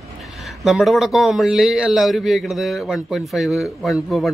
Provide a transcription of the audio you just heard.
നമ്മുടെ ഇവിടെ കോമൺലി എല്ലാവരും ഉപയോഗിക്കുന്നത് 1.5, 1.